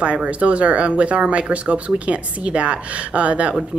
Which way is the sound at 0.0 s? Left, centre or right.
Right.